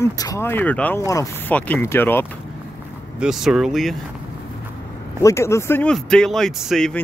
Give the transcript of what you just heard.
I'm tired. I don't want to fucking get up this early. Like, the thing with daylight saving.